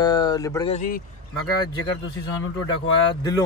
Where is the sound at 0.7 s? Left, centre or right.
Left.